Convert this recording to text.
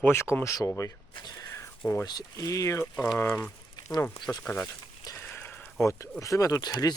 Ось комишовий. Ось. І, ну, що сказати. От, рослина тут лізе.